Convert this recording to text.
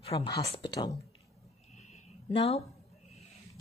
from hospital. Now,